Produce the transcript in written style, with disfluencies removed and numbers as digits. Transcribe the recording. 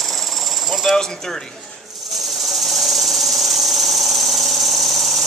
1030.